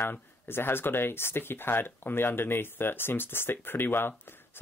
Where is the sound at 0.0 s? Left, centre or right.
Left.